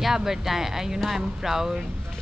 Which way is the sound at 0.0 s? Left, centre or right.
Centre.